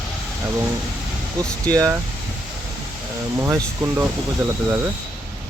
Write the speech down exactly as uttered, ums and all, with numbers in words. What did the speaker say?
এবং কুষ্টিয়া মহেশকুণ্ড উপজেলাতে যাবে।